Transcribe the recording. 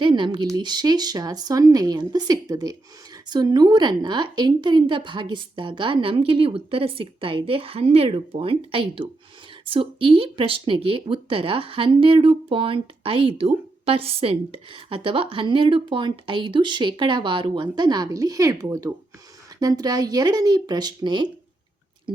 ನಮಗಿಲ್ಲಿ ಶೇಷ 0 ಅಂತ ಸಿಗ್ತದೆ. ಸೊ 100ನ್ನು 8ರಿಂದ ಭಾಗಿಸಿದಾಗ ನಮಗಿಲ್ಲಿ ಉತ್ತರ ಸಿಗ್ತಾ ಇದೆ 12.5. ಸೊ ಈ ಪ್ರಶ್ನೆಗೆ ಉತ್ತರ 12.5% ಅಥವಾ 12.5 ಶೇಕಡಾವಾರು ಅಂತ ನಾವಿಲ್ಲಿ ಹೇಳ್ಬೋದು. ನಂತರ ಎರಡನೇ ಪ್ರಶ್ನೆ.